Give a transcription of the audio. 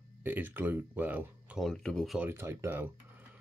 It is glued, well, kind of double-sided tape down.